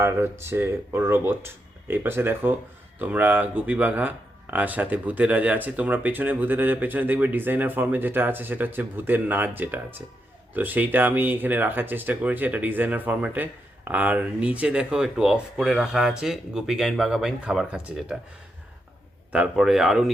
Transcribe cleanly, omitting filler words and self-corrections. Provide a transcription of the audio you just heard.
আর হচ্ছে ওর রোবট। এই পাশে দেখো তোমরা গুপি বাঘা আর সাথে ভূতের রাজা আছে। তোমরা পেছনে ভূতের রাজা পেছনে দেখবে ডিজাইনার ফর্মে যেটা আছে সেটা হচ্ছে ভূতের নাচ যেটা আছে, তো সেইটা আমি এখানে রাখার চেষ্টা করেছি এটা ডিজাইনার ফর্ম্যাটে। আর নিচে দেখো একটু অফ করে রাখা আছে গুপি গাইন বাঘা বাইন খাবার খাচ্ছে যেটা। তারপরে আরও।